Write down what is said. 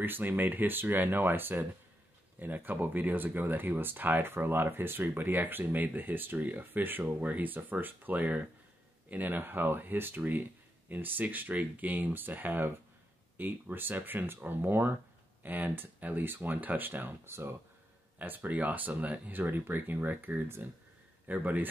Recently made history. I know I said in a couple videos ago that he was tied for a lot of history, but he actually made the history official where he's the first player in NFL history in 6 straight games to have 8 receptions or more and at least 1 touchdown. So that's pretty awesome that he's already breaking records and everybody's